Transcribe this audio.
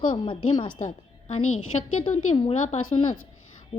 मध्यम असतात आणि शक्यतो ते मुळापासूनच.